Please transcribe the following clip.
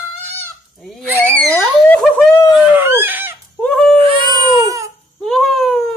Iya.